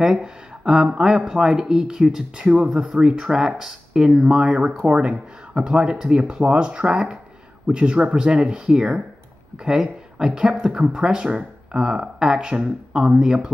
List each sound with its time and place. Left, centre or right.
0.0 s speech: centre
2.3 s speech: right
4.6 s speech: right